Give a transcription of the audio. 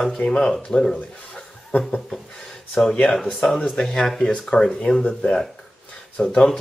Came out, literally. So yeah, the Sun is the happiest card in the deck. So don't